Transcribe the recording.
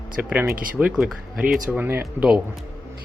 Це прям якийсь виклик, гріються вони довго.